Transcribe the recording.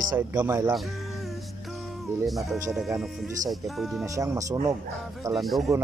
Gamay lang. Dili na to siya daghan og fungicide kay pwede na siyang masunog. Talandugo.